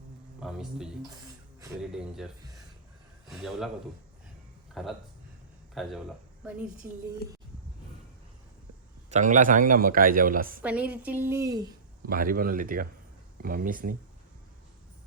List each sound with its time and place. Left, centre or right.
0.3 s a woman's voice: centre
4.7 s speech: centre
9.0 s a man's voice: right
10.6 s a woman's voice: centre
12.0 s a man's voice: right